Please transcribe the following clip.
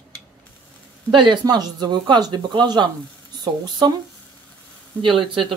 Далее смазываю каждый баклажан соусом. Делается это